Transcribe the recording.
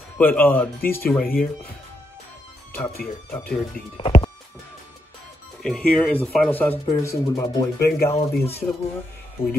But these two right here, top tier indeed. And here is the final size comparison with my boy Bengala the Incineroar. And we do